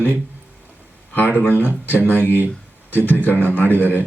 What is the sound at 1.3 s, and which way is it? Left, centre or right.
Speech, left.